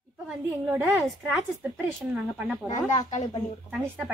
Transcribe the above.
இப்போ வந்து எங்களோட ஸ்க்ராச்சஸ் ப்ரிப்பரேஷன் நாங்கள் பண்ண போகிறோம். நான் தான் அக்காளுக்கு பண்ணி கொடுக்க. தங்கச்சி தான்.